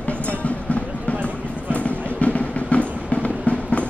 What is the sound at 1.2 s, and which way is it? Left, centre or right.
Vehicle, left.